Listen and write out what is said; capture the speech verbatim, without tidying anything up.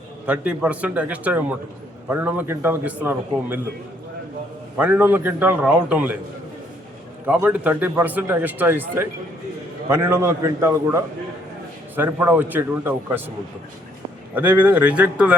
Thirty percent extra ఇవ్వమంటున్నాం. పన్నెండు వందల క్వింటాలకి ఇస్తున్నారు ఒక్కో మిల్లు, పన్నెండు వందల క్వింటాలు రావటం లేదు. కాబట్టి thirty percent extra ఇస్తే పన్నెండు వందల క్వింటాలు కూడా సరిపడా వచ్చేటువంటి అవకాశం ఉంటుంది. అదేవిధంగా రిజెక్ట్.